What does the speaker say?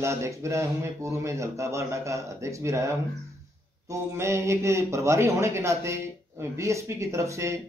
अध्यक्ष भी रहा हूँ, मैं पूर्व में हल्का बारडा का अध्यक्ष भी रहा हूँ। तो मैं एक प्रभारी होने के नाते बीएसपी की तरफ से।